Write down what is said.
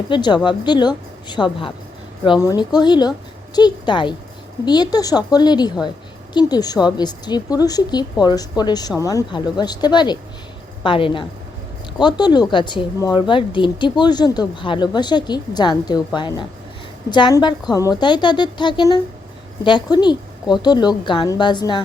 জবাব দিল, স্বভাব। রমণী কহিল, ঠিক তাই, বিয়ে তো সকলেরই হয়, কিন্তু সব স্ত্রী পুরুষই কি পরস্পরের সমান ভালোবাসতে পারে? পারে না। কত লোক আছে মরবার দিনটি পর্যন্ত ভালোবাসা কি জানতেও পায় না, জানবার ক্ষমতাই তাদের থাকে না। দেখনি কত লোক গান বাজনা।